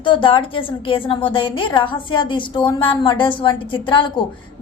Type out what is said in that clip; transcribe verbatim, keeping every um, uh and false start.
దాడి చేసిన కేసు నమోదైంది. రహస్య, the stone man murders వంటి చిత్రాలకు.